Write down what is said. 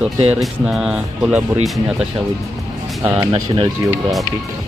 So T-Rex na collaboration yata siya with National Geographic.